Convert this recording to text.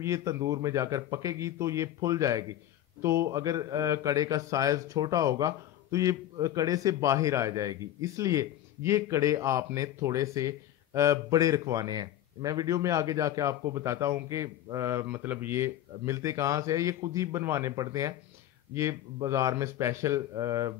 ये तंदूर में जाकर पकेगी तो ये फूल जाएगी। तो अगर कड़े का साइज़ छोटा होगा तो ये कड़े से बाहर आ जाएगी, इसलिए ये कड़े आपने थोड़े से बड़े रखवाने हैं। मैं वीडियो में आगे जाके आपको बताता हूँ कि मतलब ये मिलते कहाँ से है, ये खुद ही बनवाने पड़ते हैं। ये बाज़ार में स्पेशल।